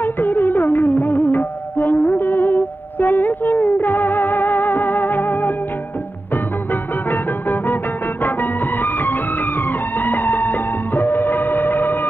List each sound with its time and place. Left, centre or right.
0.0 s music: left